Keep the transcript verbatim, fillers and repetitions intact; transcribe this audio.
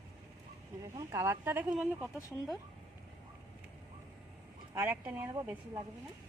দেখুন কালারটা দেখুন বন্ধু কত সুন্দর। আর একটা নিয়ে নেবো, বেশি লাগবে না।